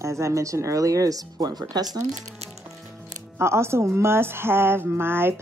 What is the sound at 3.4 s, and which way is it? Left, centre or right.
Speech, right.